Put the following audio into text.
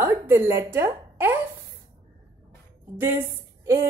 The letter F. This